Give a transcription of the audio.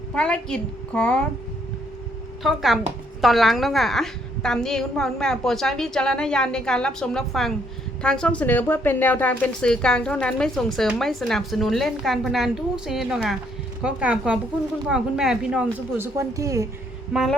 ภารกิจขอ โทรกลับตอนหลังเนาะค่ะอ่ะตามนี้คุณพ่อคุณแม่โปรดใช้วิจารณญาณในการรับชมรับฟัง ทางช่องเสนอเพื่อเป็นแนวทางเป็นสื่อกลางเท่านั้นไม่ส่งเสริมไม่สนับสนุนเล่นการพนันทุกชนิดเนาะค่ะขอกราบขอบพระคุณคุณพ่อคุณแม่พี่น้องสุผู้สุคนที่มารับ